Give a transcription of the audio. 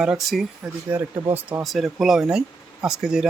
রাখছি। এদিকে আরেকটা বস্তা আছে, এটা খোলা হয় নাই। আজকে যেটা।